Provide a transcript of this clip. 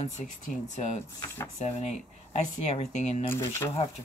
116, so it's 6, 7, 8. I see everything in numbers. You'll have to